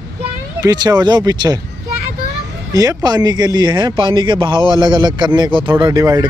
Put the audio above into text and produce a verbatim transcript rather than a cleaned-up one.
पीछे हो जाओ पीछे। ये पानी के लिए है, पानी के बहाव अलग अलग करने को थोड़ा डिवाइड।